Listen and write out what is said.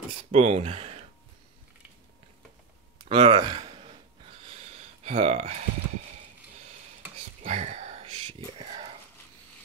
Spoon. Ugh. Splash, yeah.